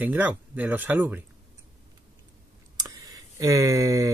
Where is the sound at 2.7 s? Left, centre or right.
Centre.